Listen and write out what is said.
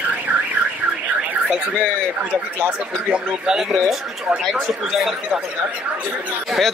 कल सुबह पूजा की क्लास है, फिर भी हम लोग घूम रहे हैं। Thanks to Pooja and Nikita for that. भैया।